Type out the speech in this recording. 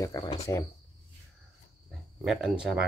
Cho các bạn xem. Made in Japan.